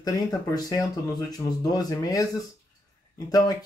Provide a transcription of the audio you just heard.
30% nos últimos 12 meses. Então aqui